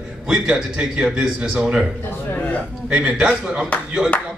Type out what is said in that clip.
We've got to take care of business on earth. That's right. Amen. That's what I'm.